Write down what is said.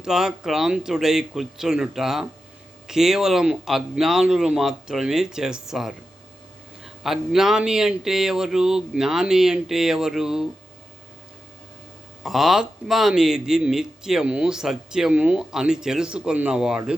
చింతాక్రాంతుడై కూర్చునుట కేవలం అజ్ఞానులు మాత్రమే చేస్తారు. అజ్ఞాని అంటే ఎవరు? జ్ఞాని అంటే ఎవరు? ఆత్మ అనేది నిత్యము సత్యము అని తెలుసుకున్నవాడు.